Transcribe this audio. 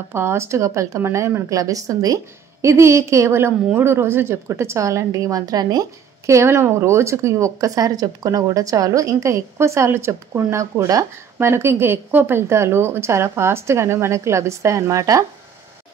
ఫాస్ట్గా ఫలితం అనేది మనకు లభిస్తుంది. ఇది కేవలం 3 రోజులు చెప్పుకుంటే చాలండి. ఈ మంత్రాన్ని కేవలం రోజుకు ఒక్కసారి చెప్పుకున్నా కూడా చాలు. ఇంకా ఎక్కువ సార్లు చెప్పుకున్నా కూడా మనకు ఇంకా ఎక్కువ ఫలితాలు చాలా ఫాస్ట్గానే మనకు లభిస్తాయి అన్నమాట.